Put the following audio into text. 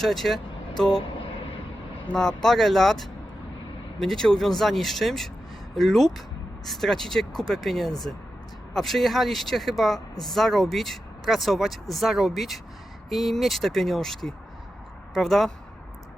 To na parę lat będziecie uwiązani z czymś lub stracicie kupę pieniędzy. A przyjechaliście chyba zarobić, pracować, zarobić i mieć te pieniążki. Prawda?